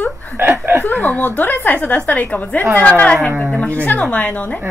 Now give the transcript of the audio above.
歩ももうどれ最初出したらいいかも全然わからへんくて、まあ、飛車の前のね。